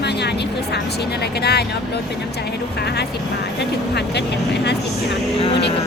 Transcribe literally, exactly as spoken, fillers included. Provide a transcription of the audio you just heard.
มางานนี่คือ สาม ชิ้นอะไรก็ได้เนาะลดเป็นน้ำใจให้ลูกค้า ห้าสิบ บาท ถ้าถึงพันก็แถมไป ห้าสิบค่ะวันนี้ก็